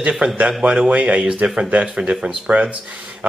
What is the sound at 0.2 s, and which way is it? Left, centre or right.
Speech, right.